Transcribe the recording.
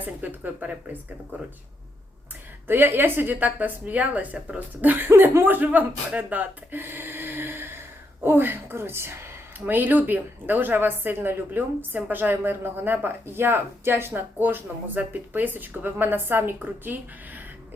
Такої переписки. Ну, коротше. То я сьогодні так насміялася, просто не можу вам передати. Ой, коротше. Мої любі, дуже вас сильно люблю. Всім бажаю мирного неба. Я вдячна кожному за підписочку. Ви в мене самі круті.